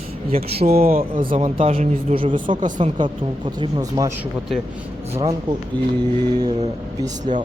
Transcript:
Якщо завантаженість дуже висока станка, то потрібно змащувати зранку і після.